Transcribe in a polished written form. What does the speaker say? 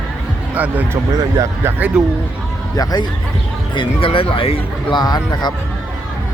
น่าเดินชมไปเลยอยากให้ดู อยากให้ เห็นกันหลายๆร้านนะครับ